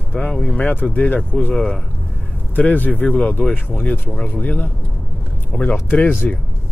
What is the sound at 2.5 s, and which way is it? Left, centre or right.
Speech, left.